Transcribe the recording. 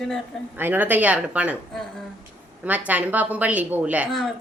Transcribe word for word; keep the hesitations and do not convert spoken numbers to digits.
അതിനുള്ള തയ്യാറെടുപ്പാണ്. മച്ചാനും പാപ്പും പള്ളി പോകൂലേ?